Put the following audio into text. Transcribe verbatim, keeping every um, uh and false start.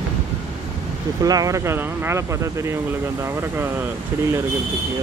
இது ஃபுல்லாக அவரைக்காய் தான். மேலே பார்த்தா தெரியும் உங்களுக்கு அந்த அவரைக்காய் செடியில் இருக்கிறதுக்கு.